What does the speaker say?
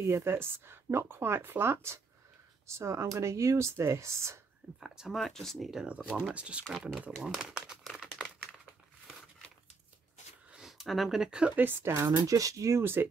Here that's not quite flat, so I'm going to use this. In fact, I might just need another one. Let's just grab another one. And I'm going to cut this down and just use it.